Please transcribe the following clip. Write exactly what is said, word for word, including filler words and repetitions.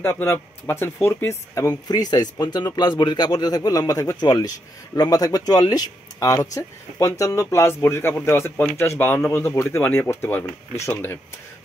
আপনারা পাচ্ছেন four piece এবং ফ্রি সাইজ, পঞ্চান্ন প্লাস বডির কাপড় দেওয়া থাকবে, লম্বা থাকবে চুয়াল্লিশ, লম্বা থাকবে চুয়াল্লিশ, আর হচ্ছে পঞ্চান্ন প্লাস বডির কাপড় দেওয়া আছে, পঞ্চাশ বাউন্ন পর্যন্ত বডিতে বানিয়ে পড়তে পারবেন নিঃসন্দেহে।